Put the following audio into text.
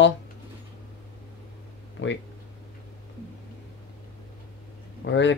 Wait. Where are the